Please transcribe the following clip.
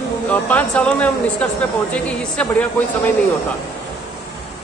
5 सालों में हम निष्कर्ष पे पहुंचे कि इससे बढ़िया कोई समय नहीं होता।